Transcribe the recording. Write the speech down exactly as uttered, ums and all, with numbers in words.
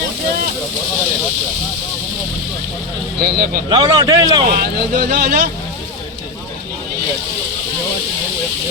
લાવો લાવો, ઢેઈ લાવો.